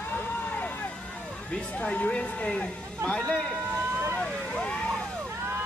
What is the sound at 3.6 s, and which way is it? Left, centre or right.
Vehicle, right.